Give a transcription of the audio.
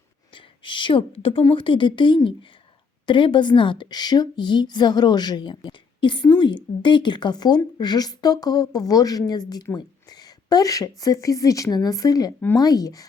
Щоб допомогти дитині, треба знати, що їй загрожує. Існує декілька форм жорстокого поводження з дітьми. Перше – це фізичне насилля має